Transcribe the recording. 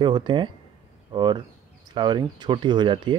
होते हैं और फ्लावरिंग छोटी हो जाती है।